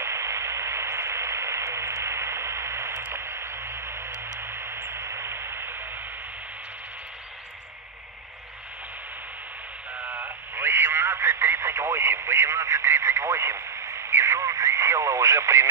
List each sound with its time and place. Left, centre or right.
0.0 s radio: right
10.0 s radio: right